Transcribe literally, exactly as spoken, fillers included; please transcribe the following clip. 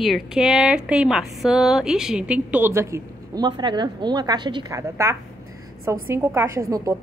Care, tem maçã. Ixi, gente, tem todos aqui. Uma fragrância, uma caixa de cada, tá? São cinco caixas no total.